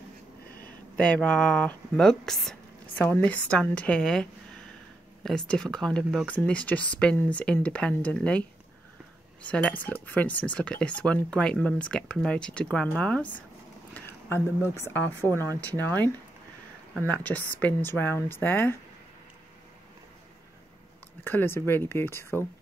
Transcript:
There are mugs. So on this stand here, there's different kind of mugs, and this just spins independently. So let's look, for instance, look at this one. Great Mums Get Promoted to Grandmas. And the mugs are $4.99, and that just spins round there. The colours are really beautiful.